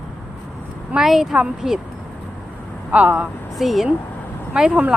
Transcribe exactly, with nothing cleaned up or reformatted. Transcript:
ไม่ทำผิด เอ่อศีล ไม่ทำ